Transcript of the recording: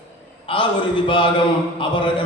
ആ ഒരു വിഭാഗം അവർ.